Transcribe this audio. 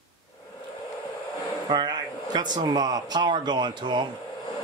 All right, I got some power going to them.